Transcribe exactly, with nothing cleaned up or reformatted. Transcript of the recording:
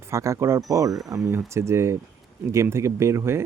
ফাঁকা করার পর আমি হচ্ছে যে গেম থেকে বের হয়ে।